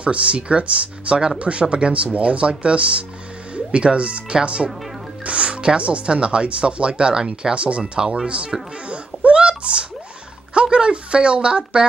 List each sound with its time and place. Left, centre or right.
0.0 s speech: right
7.5 s speech: right
7.8 s speech: right
8.5 s speech: centre
8.8 s a sound: right
10.5 s a woman's voice: right